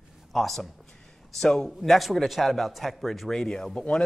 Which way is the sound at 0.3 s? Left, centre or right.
Centre.